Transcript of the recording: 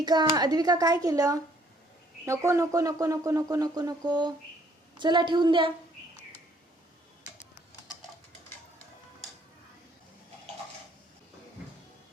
अद्विका काय केलं? नको नको नको नको नको नको नको. चला ठेवून द्या.